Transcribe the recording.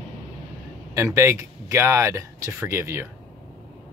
And beg God to forgive you.